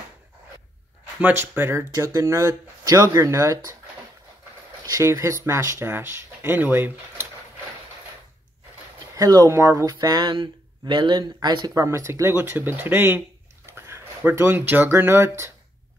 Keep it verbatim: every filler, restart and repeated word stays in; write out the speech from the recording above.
Much better. Juggernaut, Juggernaut shave his mustache. Anyway, hello Marvel fan, villain, Isaac from Isaac Lego Tube, and today we're doing Juggernaut.